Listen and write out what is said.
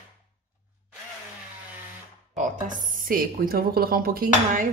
Ó, tá seco, então eu vou colocar um pouquinho mais.